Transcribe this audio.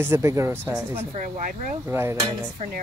This is a bigger size. This is one for a wide row. Right. And this is for narrow.